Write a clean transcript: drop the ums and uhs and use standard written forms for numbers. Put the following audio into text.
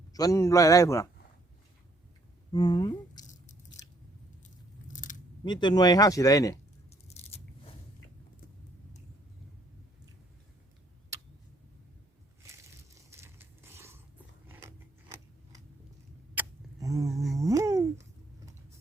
สวน100 ไร่พุ่นน่ะ มีแต่หน่วยเฮาสิได้นี่